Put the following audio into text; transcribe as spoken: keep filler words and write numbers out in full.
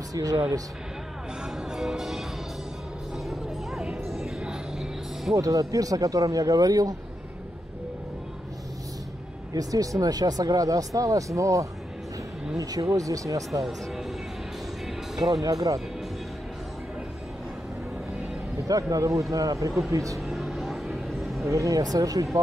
Съезжались. Вот этот пирс, о котором я говорил. Естественно, сейчас ограда осталась, но ничего здесь не осталось, кроме ограды. Итак, надо будет, наверное, прикупить, вернее, совершить